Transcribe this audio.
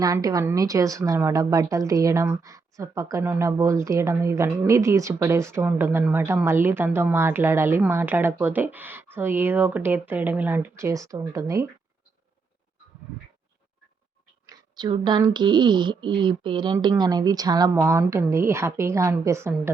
ఇలాంటివన్నీ చేస్తుందనమాట. బట్టలు తీయడం, సో పక్కన ఉన్న బోల్ తీయడం, ఇవన్నీ తీసి పడేస్తూ ఉంటుందన్నమాట. మళ్ళీ తనతో మాట్లాడాలి, మాట్లాడకపోతే సో ఏదో ఒకటి ఎత్తేయడం ఇలాంటివి చేస్తూ ఉంటుంది. చూడ్డానికి ఈ పేరెంటింగ్ అనేది చాలా బాగుంటుంది, హ్యాపీగా అనిపిస్తుంటుంది.